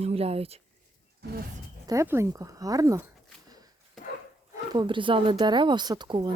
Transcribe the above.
Гуляють. У нас тепленько, гарно. Пообрізали дерева в садку.